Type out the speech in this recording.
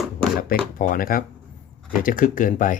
วันละเป๊กพอนะครับ เดี๋ยวจะคึกเกินไป